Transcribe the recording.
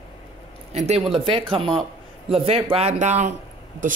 And then when Levette come up, Levette riding down the